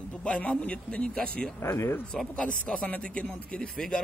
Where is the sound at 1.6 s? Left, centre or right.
Left.